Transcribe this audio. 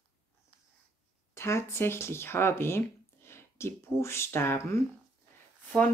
Tatsächlich habe ich die Buchstaben von